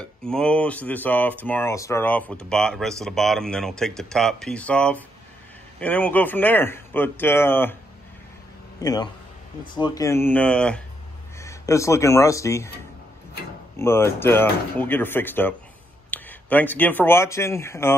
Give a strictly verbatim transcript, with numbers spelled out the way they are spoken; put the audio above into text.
Most of this off. Tomorrow I'll start off with the bot-, rest of the bottom, then I'll take the top piece off, and then we'll go from there. But, uh, you know, it's looking, uh, it's looking rusty, but, uh, we'll get her fixed up. Thanks again for watching. Uh,